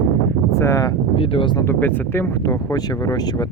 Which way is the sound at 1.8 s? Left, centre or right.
Left.